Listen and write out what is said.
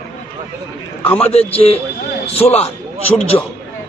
আমাদের যে সোলার সূর্য।